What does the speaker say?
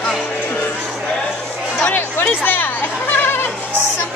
What is that?